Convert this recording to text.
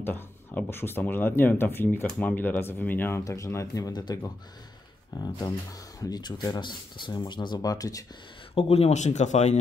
Albo szósta, może nawet nie wiem, tam w filmikach mam, ile razy wymieniałem, także nawet nie będę tego tam liczył teraz, to sobie można zobaczyć. Ogólnie maszynka fajnie.